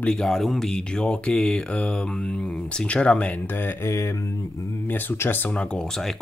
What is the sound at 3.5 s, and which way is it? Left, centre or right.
Speech, left.